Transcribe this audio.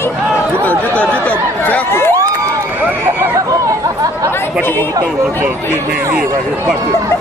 Get there, get there, get there. Tackle. Watch you overthrow with the big man here, right here. Watch this.